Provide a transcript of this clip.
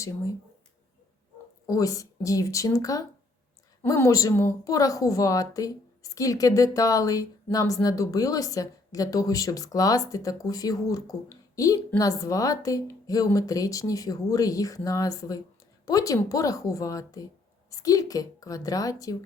Ось дівчинка. Ми можемо порахувати, скільки деталей нам знадобилося для того, щоб скласти таку фігурку, і назвати геометричні фігури, їх назви. Потім порахувати, скільки квадратів.